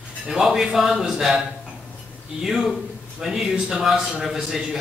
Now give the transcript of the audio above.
And what we found was that when you use tamoxifen or FSH, you